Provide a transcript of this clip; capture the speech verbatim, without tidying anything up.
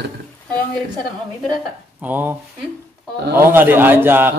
Hayang ngiring sareng Omi berata. Oh. Hmm? Oh, nggak diajak.